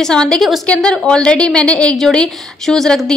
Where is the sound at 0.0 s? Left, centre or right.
Centre.